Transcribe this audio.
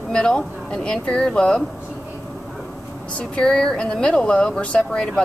Middle, and inferior lobe. Superior and the middle lobe are separated by